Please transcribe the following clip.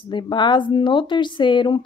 De base, no terceiro, um